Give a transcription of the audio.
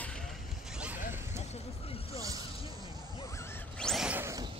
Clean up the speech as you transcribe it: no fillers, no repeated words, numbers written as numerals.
I said, this thing's throwing shit and getting.